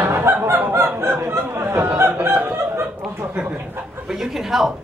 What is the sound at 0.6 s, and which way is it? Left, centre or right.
Honk, right.